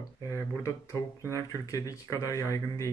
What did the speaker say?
Burada tavuk döner Türkiye'deki kadar yaygın değil.